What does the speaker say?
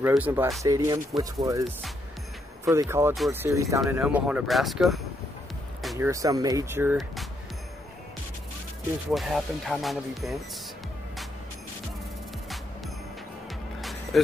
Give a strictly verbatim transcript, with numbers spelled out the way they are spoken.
Rosenblatt Stadium, which was for the College World Series down in Omaha, Nebraska. And here are some major, here's what happened, timeline of events.